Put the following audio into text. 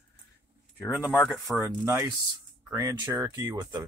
If you're in the market for a nice Grand Cherokee with a